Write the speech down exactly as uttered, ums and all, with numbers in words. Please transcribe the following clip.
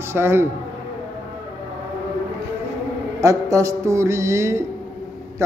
Sahl At-Tustari.